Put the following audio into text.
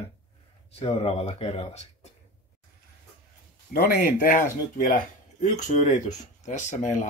Seuraavalla kerralla sitten. No niin, tehdään nyt vielä yksi yritys. Tässä meillä